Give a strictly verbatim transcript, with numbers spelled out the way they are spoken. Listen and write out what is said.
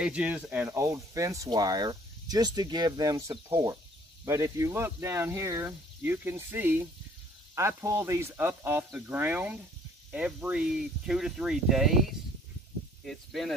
Cages and old fence wire just to give them support. But if you look down here, you can see I pull these up off the ground every two to three days. It's been a